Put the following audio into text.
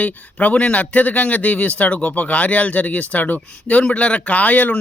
ప్రభు నిన్ను అత్యధికంగా దీవిస్తాడు, గొప్ప కార్యాలు జరిగిస్తాడు. దేవుని బిడ్డలారా, కాయలు.